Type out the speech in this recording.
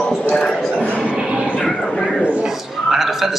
I had a feather.